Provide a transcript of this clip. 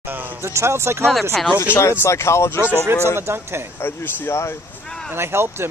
The child psychologist who broke his ribs on the dunk tank. At UCI. And I helped him.